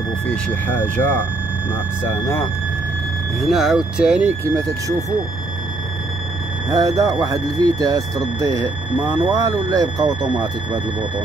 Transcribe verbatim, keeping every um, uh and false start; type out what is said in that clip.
فيه شي حاجة ناقصانا. هنا عاوتاني كما تتشوفوا هذا واحد ال vitesse ترديه manuel ولا يبقى اوتوماتيك بهذا ال bouton.